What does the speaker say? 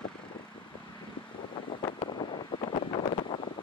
(no speech)